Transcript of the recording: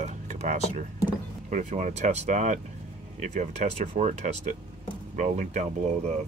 capacitor. But if you want to test that, if you have a tester for it, test it. But I'll link down below the